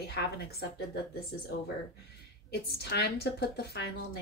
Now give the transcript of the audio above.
They haven't accepted that this is over. It's time to put the final